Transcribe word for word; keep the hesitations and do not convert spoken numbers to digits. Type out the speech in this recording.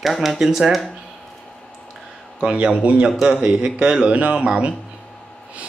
Cắt nó chính xác. Còn dòng của Nhật thì thiết kế lưỡi nó mỏng.